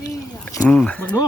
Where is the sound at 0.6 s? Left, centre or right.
Centre.